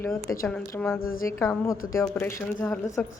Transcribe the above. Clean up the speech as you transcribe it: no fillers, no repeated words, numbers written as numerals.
त्याच्यानंतर माझं जे काम होतं ते ऑपरेशन झालं सक्सेस.